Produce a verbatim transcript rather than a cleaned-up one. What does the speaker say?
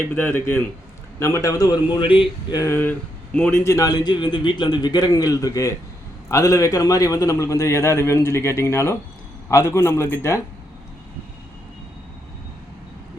தான் இருக்குது. நம்மகிட்ட வந்து ஒரு மூணு அடி, மூணு இன்ச்சு நாலு இன்ச்சு வந்து வீட்டில் வந்து விக்கிரகங்கள் இருக்குது. அதில் வைக்கிற மாதிரி வந்து நம்மளுக்கு வந்து ஏதாவது வேணும்னு சொல்லி கேட்டிங்கனாலும் அதுக்கும் நம்மளுக்கிட்ட.